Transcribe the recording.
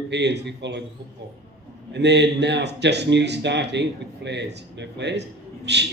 Europeans who follow the football. And then now it's just new starting with flares. You know flares?